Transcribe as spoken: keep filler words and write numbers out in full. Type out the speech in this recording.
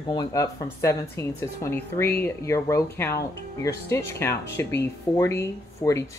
Going up from seventeen to twenty-three, your row count, your stitch count should be forty, forty-two.